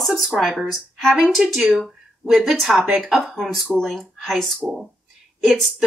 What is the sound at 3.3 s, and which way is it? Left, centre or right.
Speech, centre.